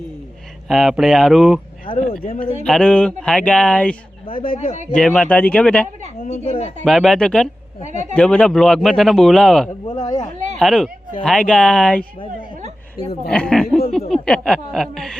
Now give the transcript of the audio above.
હા, આપણે આરુ. આરુ, જય માતાજી. Aru, hi guys. Bye bye કયો. જય માતાજી કે બેટા. ઓમ ઓમ કરે. બાય બાય તો કર. જો બધા બ્લોગમાં તને બોલાવે. બોલો આયા. Aru, hi guys. Bye bye. એ તો ભાઈ નહીં બોલતો.